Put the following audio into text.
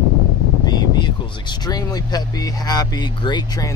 The vehicle's extremely peppy, happy, great